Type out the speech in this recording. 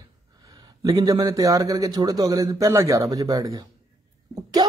लेकिन जब मैंने तैयार करके छोड़े तो अगले दिन पहला 11 बजे बैठ गया। क्या?